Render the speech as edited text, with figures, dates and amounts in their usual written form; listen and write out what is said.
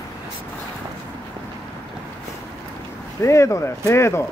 精度だよ、精度。